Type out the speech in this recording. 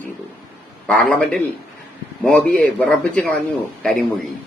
ചെയ്തു. പാർലമെന്റിൽ മോദിയെ വിറപ്പിച്ചു കളഞ്ഞു കനിമൊഴി.